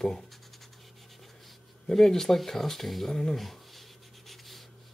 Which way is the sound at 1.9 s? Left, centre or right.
Centre.